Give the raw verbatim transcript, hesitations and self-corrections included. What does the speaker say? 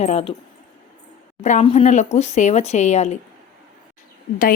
రాదు. బ్రాహ్మణులకు సేవ చేయాలి.